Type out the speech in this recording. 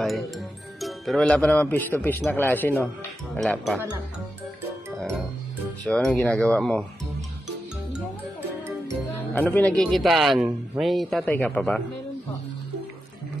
Pero wala pa naman face to face na klase, no? Wala pa. Wala pa. So, anong ginagawa mo? Ano pinagkikitaan? May tatay ka pa ba? Meron po.